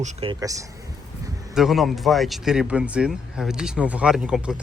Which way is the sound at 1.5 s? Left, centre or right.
Centre.